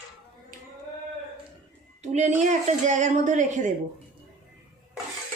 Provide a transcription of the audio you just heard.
তুলে নিয়ে একটা জায়গার মধ্যে রেখে দেব।